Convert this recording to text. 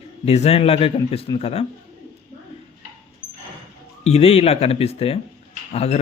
Design లాగా కనిపిస్తుంది కదా. ఇదే ఇలా కనిపిస్తే.